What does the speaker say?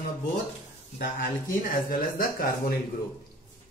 Of both the alkene as well as the carbonyl group.